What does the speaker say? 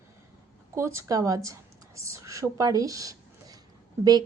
কুচকাওয়াজ, সুপারিশ।